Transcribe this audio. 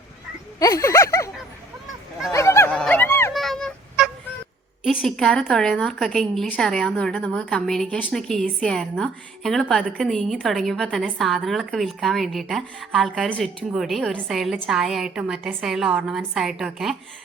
ഈ ശിക്കാര തുഴയുന്നവർക്കൊക്കെ ഇംഗ്ലീഷ് അറിയാവുന്നതുകൊണ്ട് നമുക്ക് കമ്മ്യൂണിക്കേഷനൊക്കെ ഈസി ആയിരുന്നു. ഞങ്ങൾ പതുക്കെ നീങ്ങി തുടങ്ങിയപ്പോൾ തന്നെ സാധനങ്ങളൊക്കെ വിൽക്കാൻ വേണ്ടിയിട്ട് ആൾക്കാർ ചുറ്റും കൂടി, ഒരു സൈഡിൽ ചായ ആയിട്ടും മറ്റേ സൈഡിൽ ഓർണമെന്റ്സ് ആയിട്ടും ഒക്കെ.